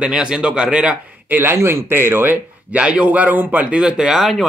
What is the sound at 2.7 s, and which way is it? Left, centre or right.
Speech, right.